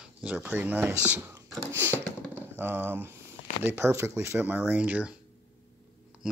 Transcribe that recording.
These are pretty nice. They perfectly fit my Ranger.